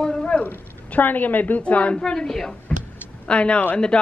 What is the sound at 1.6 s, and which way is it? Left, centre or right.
Speech, left.